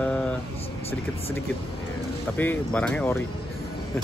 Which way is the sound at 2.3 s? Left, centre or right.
Centre.